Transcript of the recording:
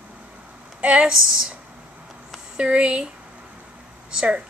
S3 search.